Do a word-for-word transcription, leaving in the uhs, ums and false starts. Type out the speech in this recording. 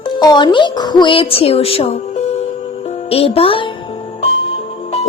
অনেক হয়েছে ওসব, এবার।